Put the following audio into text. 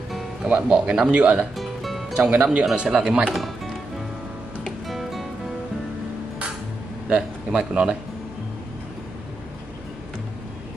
Các bạn bỏ cái nắp nhựa ra. Trong cái nắp nhựa nó sẽ là cái mạch của nó. Đây, cái mạch của nó đây.